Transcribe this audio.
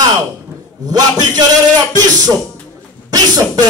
Now, wapi kelele ya Bishop? Bishop.